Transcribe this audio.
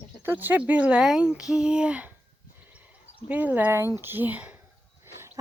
Тут ще біленькі є. Біленькі.